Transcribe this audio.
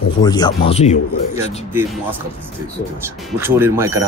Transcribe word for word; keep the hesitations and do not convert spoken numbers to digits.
もうこれ、いや、まずいよ、これ。いや、で、もう暑かったって言ってました。もう朝礼の前から。